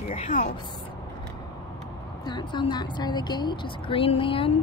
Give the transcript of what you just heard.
Your house. That's on that side of the gate, just green land.